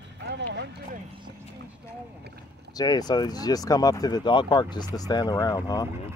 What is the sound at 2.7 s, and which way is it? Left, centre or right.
Speech, centre.